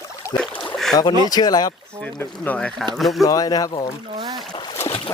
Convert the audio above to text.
คนนี้ชื่ออะไรครับ ชื่อนุกน้อยครับ นุกน้อยนะครับผม